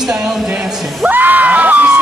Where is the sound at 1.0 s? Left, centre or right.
Right.